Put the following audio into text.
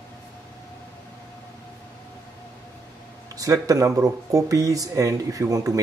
Select the number of copies and if you want to make